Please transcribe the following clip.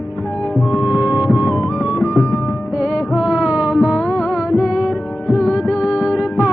দেহ মনের সুদূর।